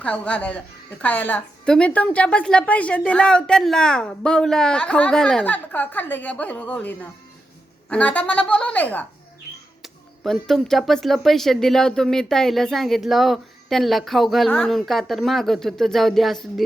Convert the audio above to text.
खाऊ घालायला ते खायला. तुम्ही तुमच्या बसला पैसे दिला हो त्यांना भाऊला खाऊ घालायला. खाल्लं की भैरव गवळीनं आणि आता मला बोलवलंय का? पण तुमच्या पसलं पैसे दिला हो तुम्ही, ताईला सांगितलं हो त्यांना खाऊ घाल म्हणून, का तर मागत होतं, जाऊ दे असू दे.